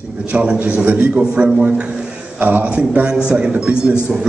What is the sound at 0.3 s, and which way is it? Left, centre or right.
A man's voice, right.